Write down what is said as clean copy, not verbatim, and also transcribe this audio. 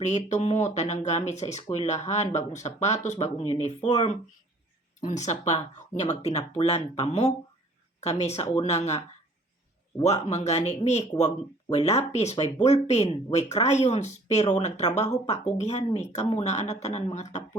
Plito mo tanang gamit sa eskwelahan, bagong sapatos, bagong uniform, unsa pa, unya magtinapulan pa mo. Kami sa una nga wa man gani mi kuwag, way lapis, way ballpen, way crayons, pero nagtrabaho pa, kugihan mi. Kamo naa na tanan mga tapul.